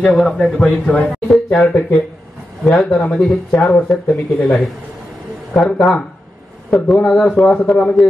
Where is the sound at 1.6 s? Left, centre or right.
Centre.